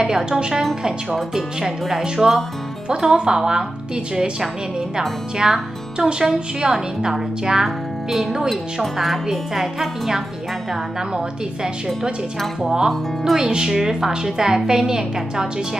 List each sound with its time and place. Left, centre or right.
0.0 s speech: centre
2.2 s speech: centre
7.6 s a woman's voice: centre
10.7 s speech: centre